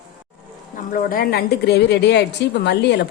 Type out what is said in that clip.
நம்மளோட நண்டு gravy ready ஆயிடுச்சு. இப்போ மல்லி இலை.